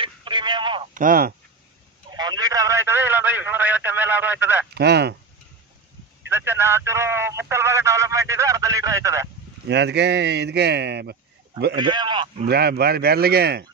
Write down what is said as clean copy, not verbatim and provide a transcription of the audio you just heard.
Premium. ಹಾಂ. 1 litre ಆದ್ರೂ ಆಯ್ತದೆ, ಇಲ್ಲಾಂದ್ರೆ 750 ml ಆದ್ರೂ ಆಯ್ತದೆ. ಹಾಂ. ಇಲ್ಲ ಚೆನ್ನಾಗಿ ಚೂರು ಮುಕ್ಕಲ್ ಭಾಗ ಡೆವಲಪ್ಮೆಂಟ್ ಇದ್ರೆ ಅರ್ಧ ಲೀಟರ್ ಆಯ್ತದೆ. ಅದಕ್ಕೆ ಇದಕ್ಕೆ ಬ್ಯಾರ್ಲಿಗೆ.